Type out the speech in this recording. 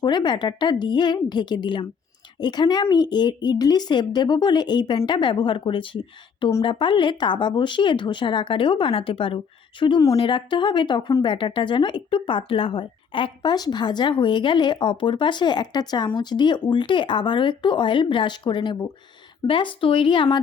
করে ব্যাটারটা দিয়ে ঢেকে দিলাম। এখানে আমি এর ইডলি শেপ দেবো বলে এই প্যানটা ব্যবহার করেছি। তোমরা পারলে তাওয়া বসিয়ে ধোসার আকারেও বানাতে পারো। শুধু মনে রাখতে হবে তখন ব্যাটারটা যেন একটু পাতলা হয়। এক পাশ ভাজা হয়ে গেলে অপর পাশে একটা চামচ দিয়ে উল্টে আবারও একটু অয়েল ব্রাশ করে নেব। ব্যাস, তৈরি আমাদের।